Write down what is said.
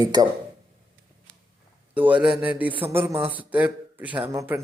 നീക്കം. അതുപോലെ തന്നെ ഡിസംബർ മാസത്തെ ക്ഷേമ.